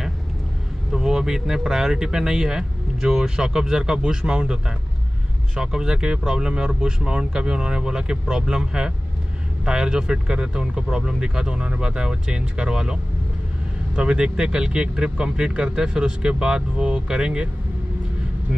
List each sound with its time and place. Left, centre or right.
0.9 s speech: centre